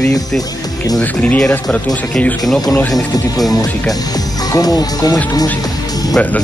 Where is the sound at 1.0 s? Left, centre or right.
Centre.